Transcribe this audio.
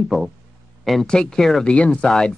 People and take care of the inside.